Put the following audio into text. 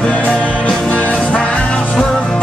In this house.